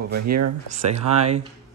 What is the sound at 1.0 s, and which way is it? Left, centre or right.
Speech, centre.